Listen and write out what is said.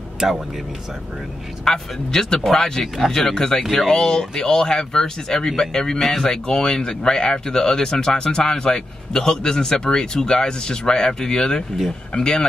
That one gave me cypher energy. Just the project in general, because like they all have verses. Every man's like going like right after the other. Sometimes like the hook doesn't separate two guys. It's just right after the other. Yeah. I'm getting like.